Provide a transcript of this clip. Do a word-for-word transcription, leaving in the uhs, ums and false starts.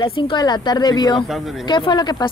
Las cinco de la tarde vio. ¿Qué fue lo que pasó?